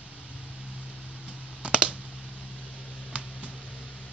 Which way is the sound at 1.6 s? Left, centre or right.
Right.